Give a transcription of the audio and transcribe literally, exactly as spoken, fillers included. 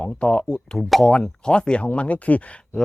ของตออุทุมพรข้อเสียของมันก็คือ